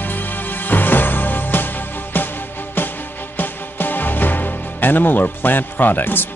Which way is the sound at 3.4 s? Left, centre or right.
Left.